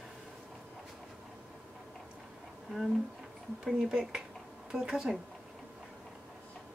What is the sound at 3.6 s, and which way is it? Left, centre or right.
Speech, centre.